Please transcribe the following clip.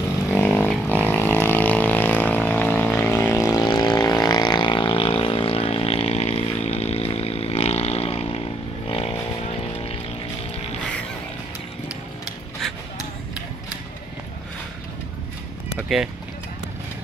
Oke.